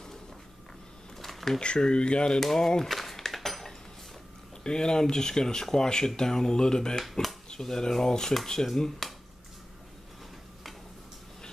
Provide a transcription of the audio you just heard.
Make sure you got it all. And I'm just going to squash it down a little bit so that it all fits in.